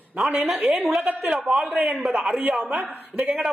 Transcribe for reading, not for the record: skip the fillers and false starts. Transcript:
நான் என்ன ஏன் உலகத்தில் வாழ்றேன் என்பதை அறியாம இன்னைக்கு எங்கட.